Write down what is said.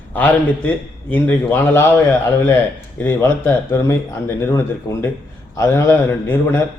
ஆரம்பித்து இன்றைக்கு வானளாவிய அளவில் இதை வளர்த்த பெருமை அந்த நிறுவனத்திற்கு உண்டு. அதனால் நிறுவனர்.